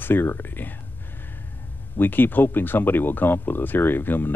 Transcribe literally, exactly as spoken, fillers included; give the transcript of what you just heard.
Theory. We keep hoping somebody will come up with a theory of human